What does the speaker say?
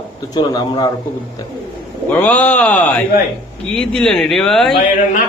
তো চলুন আমরা আর কবুতর দেখি। বড় ভাই, ভাই। কি দিলেন রে ভাই? ভাই, এটা।